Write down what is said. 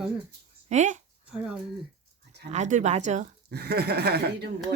예? 아들 맞아. 아들 이름 뭐?